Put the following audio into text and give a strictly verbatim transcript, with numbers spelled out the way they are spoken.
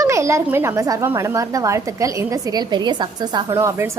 இவங்க எல்லாருக்குமே நம்ம சார்பாக மனமார்ந்த வாழ்த்துக்கள். இந்த சீரியல் பெரிய சக்ஸஸ் ஆகணும் அப்படின்னு.